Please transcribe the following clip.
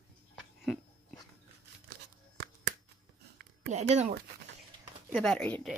Yeah, it doesn't work. The batteries are dead.